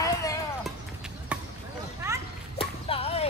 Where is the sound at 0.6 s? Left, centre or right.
Centre.